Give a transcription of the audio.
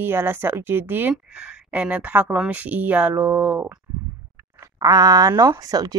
Yaala saa ujeediin. Waxaa kaloo meesha ii yaalo caano saa ujeediin.